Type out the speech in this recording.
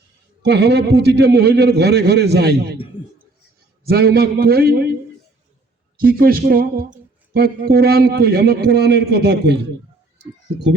কয়, হামরা প্রতিটা মহিলার ঘরে ঘরে যাই, যাই ওমাক কই, কি কইস? কয়, কোরআন কই, আমরা কোরআনের কথা কই। খুবই।